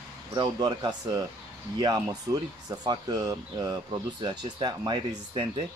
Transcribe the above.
Vreau doar ca să ia măsuri, să facă produsele acestea mai rezistente.